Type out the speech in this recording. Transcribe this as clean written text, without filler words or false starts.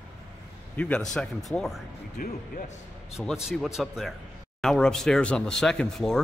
You've got a second floor. We do, yes. So let's see what's up there. Now we're upstairs on the second floor.